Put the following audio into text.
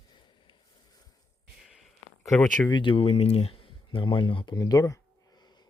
Коротше, виділили мені нормального помідора.